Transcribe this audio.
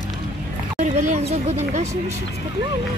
بلی انزو گودن گاشه بشی. نه.